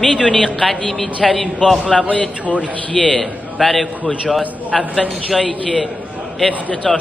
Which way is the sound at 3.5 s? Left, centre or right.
Centre.